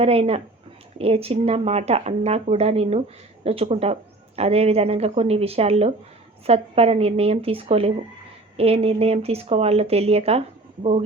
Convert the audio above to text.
ఎవరైనా ఏ చిన్న మాట అన్నా కూడా నిన్ను నొచ్చుకుంటావు. అదేవిధంగా కొన్ని విషయాల్లో సత్పర నిర్ణయం తీసుకోలేవు. ఏ నిర్ణయం తీసుకోవాలో తెలియక.